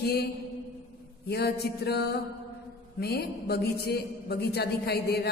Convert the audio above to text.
यह चित्र में बगीचा दिखाई दे रहा।